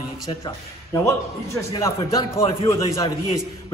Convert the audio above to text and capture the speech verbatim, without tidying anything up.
et cetera. Now, what interesting enough, we've done quite a few of these over the years.